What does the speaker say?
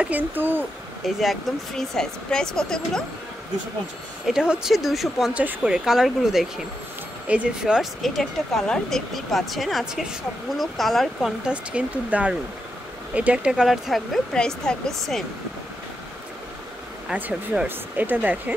কিন্তু এই যে একদম free size. Price কত এগুলো? 250। এটা হচ্ছে 250 করে। কালারগুলো দেখি। এই যে শর্টস, এটা একটা কালার দেখতেই পাচ্ছেন। আজকে সবগুলো কালার কন্ট্রাস্ট কিন্তু দারুণ। এটা একটা কালার থাকবে, প্রাইস থাকবে সেম। আচ্ছা ভিউয়ার্স, এটা দেখেন।